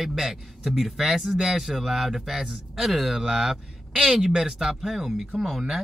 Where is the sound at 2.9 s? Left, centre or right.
Centre.